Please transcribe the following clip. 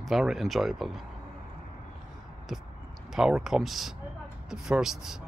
Very enjoyable. The power comes the first.